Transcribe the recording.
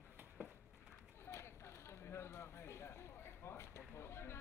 What have you heard about me? Yeah. What?